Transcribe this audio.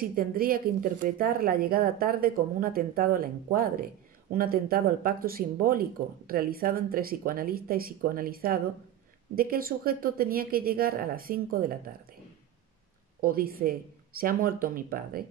Si tendría que interpretar la llegada tarde como un atentado al encuadre, un atentado al pacto simbólico realizado entre psicoanalista y psicoanalizado, de que el sujeto tenía que llegar a las 5 de la tarde. O dice, se ha muerto mi padre.